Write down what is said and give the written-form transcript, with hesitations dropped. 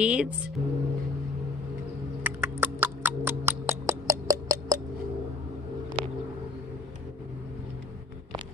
Beads.